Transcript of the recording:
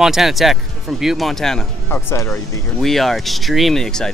Montana Tech from Butte, Montana. How excited are you to be here? We are extremely excited.